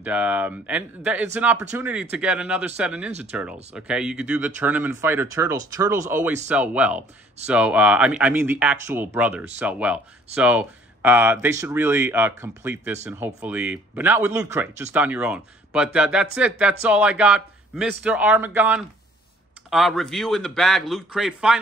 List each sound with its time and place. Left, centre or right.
0.0 s speech: centre